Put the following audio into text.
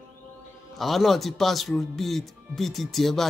Àwa náà ti pass through bíi ti tiẹ̀ báyìí.